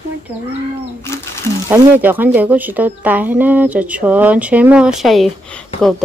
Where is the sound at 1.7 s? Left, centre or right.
Centre.